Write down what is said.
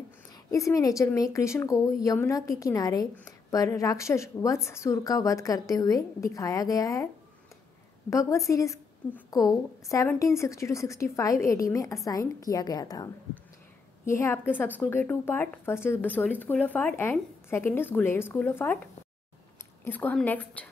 इस मिनिएचर में कृष्ण को यमुना के किनारे पर राक्षस वत्सासुर का वध करते हुए दिखाया गया है। भगवत सीरीज को 1760 to 65 AD में असाइन किया गया था। यह है आपके सब स्कूल के two part. First is Basohli school of art and second is Guler school of art. इसको हम नेक्स्ट।